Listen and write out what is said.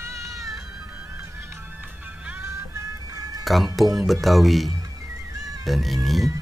Kampung Betawi, dan ini